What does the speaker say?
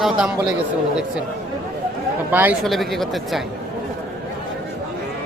দাম বলে গেছে উনি, দেখছেন, 22 হলে বিক্রি করতে চাই।